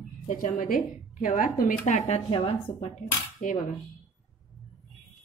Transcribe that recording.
त्याच्यामध्ये ठेवा, तुम्ही ताटात ठेवा, सुपात ठेवा. हे बघा.